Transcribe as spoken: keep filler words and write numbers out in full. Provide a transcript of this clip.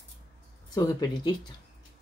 Son espiritistas.